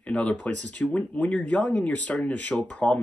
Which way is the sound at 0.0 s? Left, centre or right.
Centre.